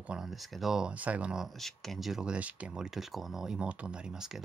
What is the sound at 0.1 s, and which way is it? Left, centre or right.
Speech, centre.